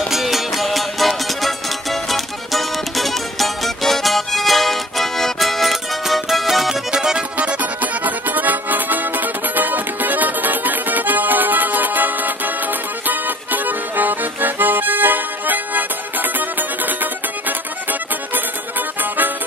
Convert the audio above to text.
Белая.